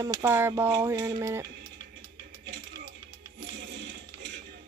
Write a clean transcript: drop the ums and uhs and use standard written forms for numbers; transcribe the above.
A fireball here in a minute.